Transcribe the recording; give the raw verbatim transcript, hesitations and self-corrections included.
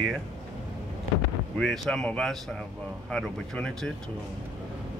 Here, we, some of us have uh, had opportunity to.